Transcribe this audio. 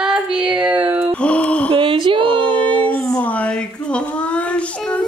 Love you. There's yours. Oh my gosh.